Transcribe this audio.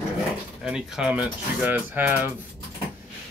But any comments you guys have,